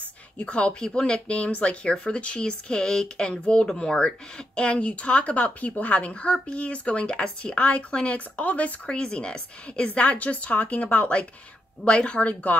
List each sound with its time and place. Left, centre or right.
0.5 s a woman's voice: left